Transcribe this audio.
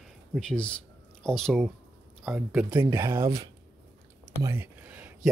which is also a good thing to have. My